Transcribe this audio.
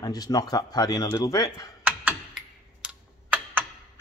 And just knock that pad in a little bit.